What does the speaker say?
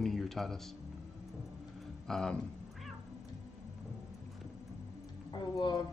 New Year taught us. I love